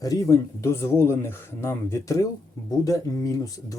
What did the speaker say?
Рівень дозволених нам вітрил буде мінус.